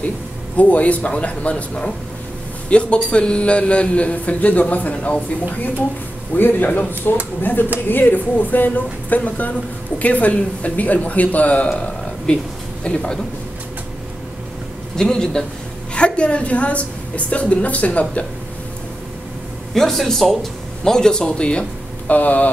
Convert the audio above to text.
هو يسمع ونحن ما نسمعه، يخبط في الجدر مثلا أو في محيطه ويرجع له الصوت، وبهذه الطريقة يعرف هو فينه، فين مكانه، وكيف البيئة المحيطة به. اللي بعده. جميل جدا. حقنا الجهاز يستخدم نفس المبدأ، يرسل صوت، موجة صوتية.